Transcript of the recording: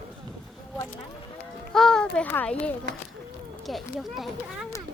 เออไปหาเย่กันแกะเยี่ยวแตก